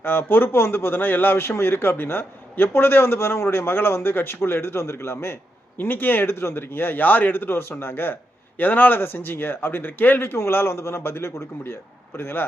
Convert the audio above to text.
பொறுப்பு வந்து பார்த்தீங்கன்னா எல்லா விஷயமும் இருக்குது அப்படின்னா எப்பொழுதே வந்து பார்த்தீங்கன்னா உங்களுடைய மகளை வந்து கட்சிக்குள்ளே எடுத்துகிட்டு வந்திருக்கலாமே. இன்றைக்கி ஏன் எடுத்துகிட்டு வந்திருக்கீங்க? யார் எடுத்துகிட்டு வர சொன்னாங்க? எதனால் அதை செஞ்சீங்க அப்படின்ற கேள்விக்கு உங்களால் வந்து பார்த்தீங்கன்னா பதிலே கொடுக்க முடியாது. புரியுதுங்களா?